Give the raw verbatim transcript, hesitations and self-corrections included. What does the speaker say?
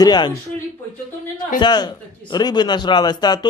Дрянь. Що ліпить? Ото не надо Ця такі риби нажралась, та.